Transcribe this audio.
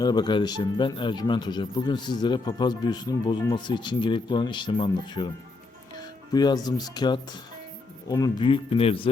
Merhaba kardeşlerim, ben Ercüment Hoca. Bugün sizlere papaz büyüsünün bozulması için gerekli olan işlemi anlatıyorum. Bu yazdığımız kağıt onun büyük bir nebze.